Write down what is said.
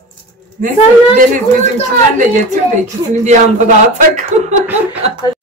Neyse Deniz bizimkinden de getir de ikisini bir anda dağıtak.